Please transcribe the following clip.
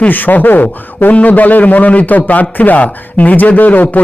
সহ অন্য দলের মনোনীত প্রার্থীরা নিজেদের ও